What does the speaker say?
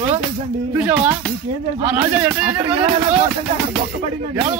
చూసావా? ఆ రాజా ఎట్ట చేశాడు?